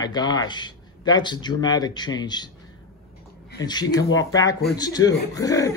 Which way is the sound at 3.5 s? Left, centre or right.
Centre.